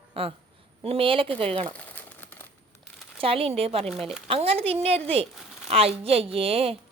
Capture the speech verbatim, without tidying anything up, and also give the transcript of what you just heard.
ആ, ഒന്ന് മേലൊക്കെ കഴുകണം, ചളിയുണ്ട് പറയുമേലെ. അങ്ങനെ തിന്നരുത്. അയ്യയ്യേ.